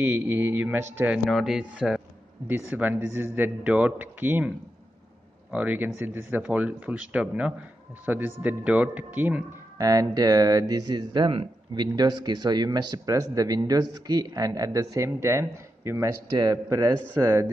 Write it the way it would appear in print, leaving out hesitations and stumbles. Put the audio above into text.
You must notice this one. This is the dot key, or you can see this is the full stop, no? So this is the dot key, and this is the Windows key. So you must press the Windows key, and at the same time you must press